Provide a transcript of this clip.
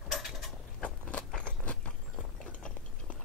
(no speech)